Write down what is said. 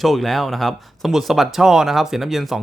โชคอีกแล้วนะครับ สมุดสะบัดช่อนะครับเสียน้ำเย็น